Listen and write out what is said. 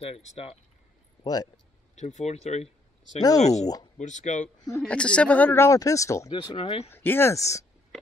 Static stock. What? 243. Single No. Action with a scope. That's a $700 pistol. This one right here? Yes.